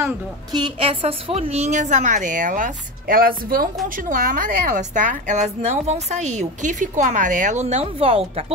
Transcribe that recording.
Que essas folhinhas amarelas, elas vão continuar amarelas, tá? Elas não vão sair. O que ficou amarelo não volta.